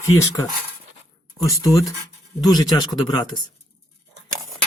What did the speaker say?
Фішка ось тут. Дуже тяжко добратись.